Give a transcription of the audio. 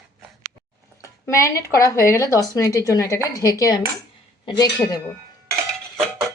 Marinate করা হয়ে গেলে 10 মিনিটের জন্য এটাকে ঢেকে আমি রেখে দেব।